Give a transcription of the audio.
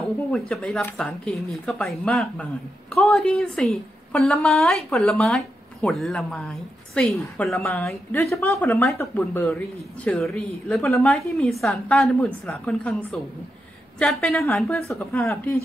โอ้ยจะไม่รับสารเคมีเข้าไปมากมาย ข้อที่ 4 ผลไม้ ผลไม้ ผลไม้ 4 ผลไม้ โดยเฉพาะผลไม้ตระกูลเบอร์รี่ เชอร์รี่ หรือผลไม้ที่มีสารต้านอนุมูลอิสระค่อนข้างสูง จัดเป็นอาหารเพื่อสุขภาพที่